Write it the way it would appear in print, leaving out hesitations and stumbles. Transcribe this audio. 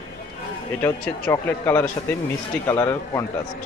এটা হচ্ছে চকলেট কালারের সাথে মিষ্টি কালারের কন্ট্রাস্ট।